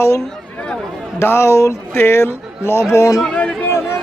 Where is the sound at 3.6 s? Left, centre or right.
Left.